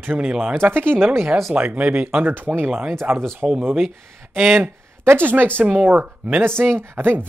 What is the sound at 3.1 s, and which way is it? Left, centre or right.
Speech, right.